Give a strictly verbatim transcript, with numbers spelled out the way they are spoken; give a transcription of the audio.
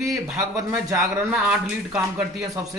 भागवत में जागरण में आठ लीड काम करती है सबसे।